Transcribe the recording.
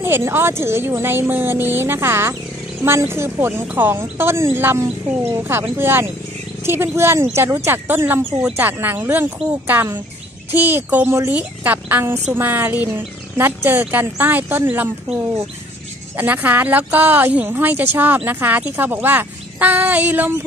เห็นอ้อถืออยู่ในมือนี้นะคะ มันคือผลของต้นลำพูค่ะเพื่อนๆ ที่เพื่อนๆจะรู้จักต้นลำพูจากหนังเรื่องคู่กรรม ที่โกโมริกับอังสุมาริน นัดเจอกันใต้ต้นลำพู นะคะ แล้วก็หิ่งห้อยจะชอบนะคะ ที่เขาบอกว่าใต้ลำพู